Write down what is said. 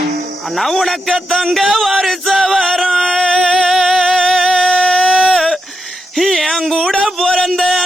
அண்ணா உனக்கு தங்க வருஷ வரும் என் கூட பிறந்த.